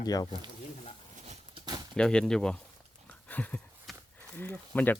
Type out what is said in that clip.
เดียวพุ้น เดี๋ยวเห็นอยู่บ่ เห็นอยู่ มันอยาก